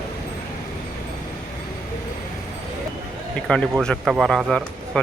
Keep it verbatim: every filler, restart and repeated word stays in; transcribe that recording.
ही कांडी पाहू शकता, बारा हजार. सॉरी.